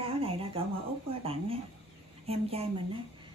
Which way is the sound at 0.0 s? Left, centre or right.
Centre.